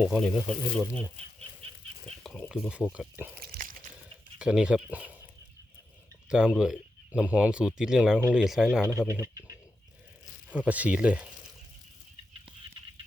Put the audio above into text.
เขานี่นะครับให้รวดมือ ของคือมาโฟกัส แค่นี้ครับ ตามด้วยน้ำหอมสูตรติดเลี้ยงหลังของเลสายลานะครับนี่ครับ ก็ฉีดเลย